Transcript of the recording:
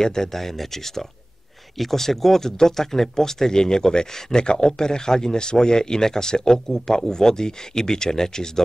Jede da je nečisto. I ko se god dotakne postelje njegove, neka opere haljine svoje i neka se okupa u vodi i bit će nečist do